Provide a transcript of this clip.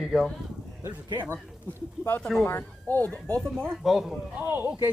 You go. There's a camera. Both of them are. Oh, both of them are? Both of them. Oh, okay.